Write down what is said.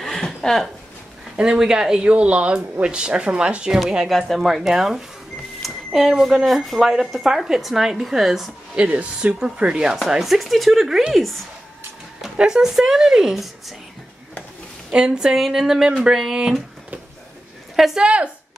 And then we got a Yule log, which are from last year. We had got them marked down. And we're going to light up the fire pit tonight because it is super pretty outside. 62 degrees. That's insanity. It's insane. Insane in the membrane. Jesus!